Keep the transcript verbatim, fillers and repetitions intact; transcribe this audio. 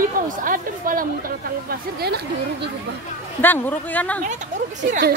Paus adem pala tengah-tengah pasir gak enak diurugi ku, Ndang nguruki kana. Tak urugi sira.